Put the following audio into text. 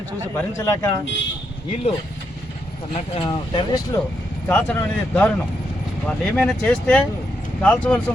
చూసి భరించలేక వీళ్ళు టెర్రరిస్టులు కాల్చడం అనేది దారుణం. వాళ్ళు ఏమైనా చేస్తే కాల్చవలసి.